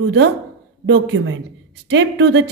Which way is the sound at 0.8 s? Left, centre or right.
Right.